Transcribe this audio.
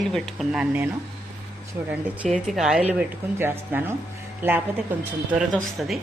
పెట్టుకున్నాను నేను. చూడండి, చేతికి ఆయిల్ పెట్టుకుని చేస్తున్నాను, లేకపోతే కొంచెం దురద వస్తుంది.